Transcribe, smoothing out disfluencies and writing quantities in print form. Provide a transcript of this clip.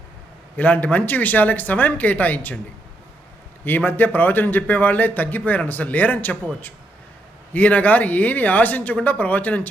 ఇలాంటి మంచి విషయాలకి సమయం కేటాయించండి. ఈ మధ్య ప్రవచనం చెప్పేవాళ్లే తగ్గిపోయారని, అసలు లేరని చెప్పవచ్చు. ఈయన గారు ఏమి ఆశించకుండా ప్రవచనం.